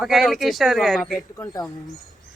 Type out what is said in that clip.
కైల కిషోర్ గారికి. పెట్టుకుంటాము.